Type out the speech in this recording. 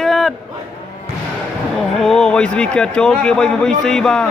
តអូហូវៃស្វីកេតចូលគេវៃមកវិញស៊ីបាទ។